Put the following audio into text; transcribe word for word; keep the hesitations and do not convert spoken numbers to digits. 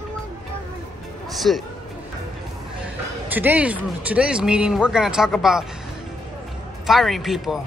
Sit. Today's, today's meeting, we're gonna talk about firing people.